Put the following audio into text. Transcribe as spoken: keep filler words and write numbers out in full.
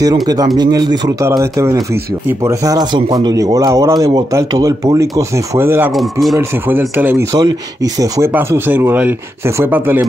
Que también él disfrutara de este beneficio. Y por esa razón, cuando llegó la hora de votar, todo el público se fue de la computer, se fue del televisor y se fue para su celular, se fue para Telemundo.